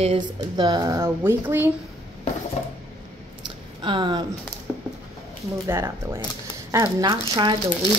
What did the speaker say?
Is the weekly. Move that out the way. I have not tried the